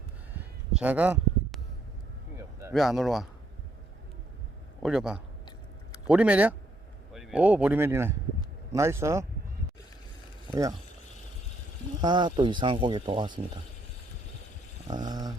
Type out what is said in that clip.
제가 왜 안 올라와? 올려봐. 보리멜이야? 오, 보리멜이네. 나이스. 뭐야? 아, 또 이상한 고기 또 왔습니다. 아.